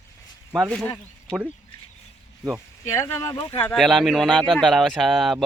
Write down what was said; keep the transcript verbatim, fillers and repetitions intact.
મારતી ફોડી જો. પેલા તમે બહુ ખાતા. પેલા અમે નોના હતા ને તારા આવા.